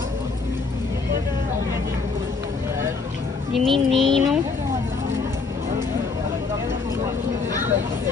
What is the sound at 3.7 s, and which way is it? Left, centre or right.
Speech, centre.